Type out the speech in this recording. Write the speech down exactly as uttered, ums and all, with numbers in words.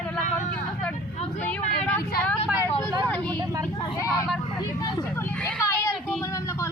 Call केलं. पायल, कोमल मॅमला call.